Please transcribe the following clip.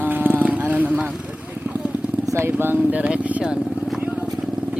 Ano naman, sa ibang direction.